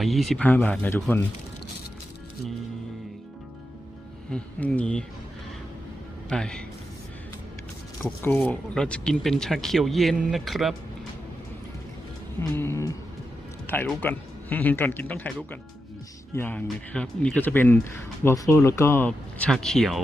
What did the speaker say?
125 บาทนะทุกคน นี่ นี่ ไป โกโก้ เราจะกินเป็นชาเขียวเย็นนะครับ ถ่ายรูปก่อน ก่อนกินต้องถ่ายรูปก่อน อย่างนะครับ นี่ก็จะเป็นวาฟเฟิลแล้วก็ชาเขียว